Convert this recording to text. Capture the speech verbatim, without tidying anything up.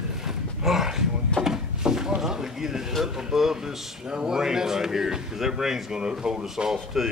All right, can we possibly get it up above this No, ring right here? Because that ring's gonna hold us off too.